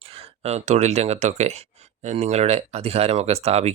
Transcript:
തൊഴിൽ രംഗത്തൊക്കെ നിങ്ങളുടെ അധികാരമൊക്കെ സ്ഥാപിക്കും.